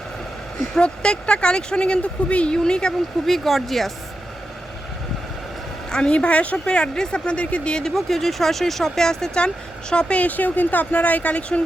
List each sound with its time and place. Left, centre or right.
0.8 s speech: centre
3.2 s speech: centre
5.9 s speech: centre
7.9 s speech: centre; by 11.6 s left